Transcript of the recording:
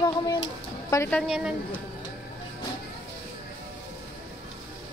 Baka mo yan. Palitan niya nan.